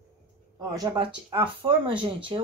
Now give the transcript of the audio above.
Ó, já bati a forma, gente, eu